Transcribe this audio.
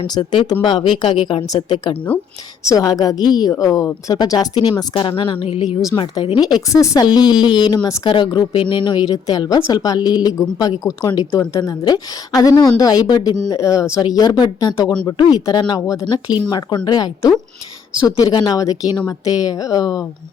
ಕಾಣಿಸುತ್ತೆ, ತುಂಬ ಅವೇಕಾಗಿ ಕಾಣಿಸುತ್ತೆ ಕಣ್ಣು. ಸೊ ಹಾಗಾಗಿ ಸ್ವಲ್ಪ ಜಾಸ್ತಿನೇ ಮಸ್ಕಾರನ ನಾನು ಇಲ್ಲಿ ಯೂಸ್ ಮಾಡ್ತಾ ಇದ್ದೀನಿ. ಎಕ್ಸಸ್ ಅಲ್ಲಿ ಇಲ್ಲಿ ಏನು ಮಸ್ಕಾರ ಗ್ರೂಪ್ ಏನೇನೋ ಇರುತ್ತೆ ಅಲ್ವಾ, ಸ್ವಲ್ಪ ಅಲ್ಲಿ ಇಲ್ಲಿ ಗುಂಪಾಗಿ ಕೂತ್ಕೊಂಡಿತ್ತು ಅಂತಂದರೆ ಅದನ್ನು ಒಂದು ಐಬಡ್ ಇಂದ, ಸಾರಿ, ಇಯರ್ಬಡ್ನ ತೊಗೊಂಡ್ಬಿಟ್ಟು ಈ ಥರ ನಾವು ಅದನ್ನು ಕ್ಲೀನ್ ಮಾಡಿಕೊಂಡ್ರೆ ಆಯಿತು. ಸೊ ತಿರ್ಗಾ ನಾವು ಅದಕ್ಕೇನು ಮತ್ತೆ.